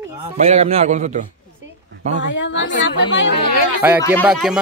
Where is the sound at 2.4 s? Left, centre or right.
Left.